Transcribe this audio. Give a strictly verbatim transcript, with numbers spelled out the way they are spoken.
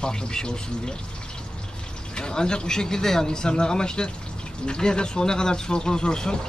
Farklı bir şey olsun diye. Yani ancak bu şekilde yani insanlar ama işte yine de soğuk, ne kadar soğuk olursa olsun.